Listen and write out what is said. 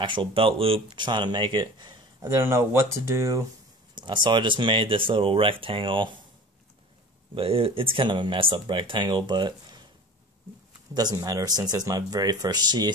Actual belt loop, trying to make it. I didn't know what to do, so I just made this little rectangle. But it's kind of a mess up rectangle, but it doesn't matter since it's my very first sheath.